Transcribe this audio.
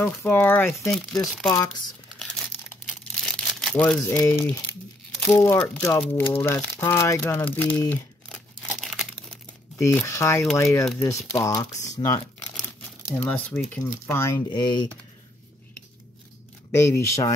So far, I think this box was a full art Dubwool. That's probably going to be the highlight of this box. Not unless we can find a Baby Shine.